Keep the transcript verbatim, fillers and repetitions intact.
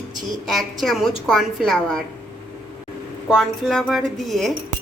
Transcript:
দিচ্ছি এক চামচ কর্নফ্লাওয়ার। কর্নফ্লাওয়ার দিয়ে।